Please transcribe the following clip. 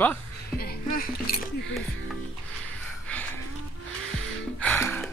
Va?